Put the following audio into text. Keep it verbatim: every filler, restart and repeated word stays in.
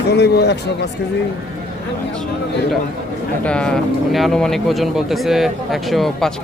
চলিব একশো পাঁচ কেজি। এটা এটা উনি আনুমানিক ওজন বলতেছে একশো পাঁচ।